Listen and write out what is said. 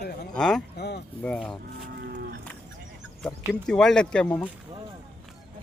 हां, बर. तर किमती वाढल्यात काय मामा?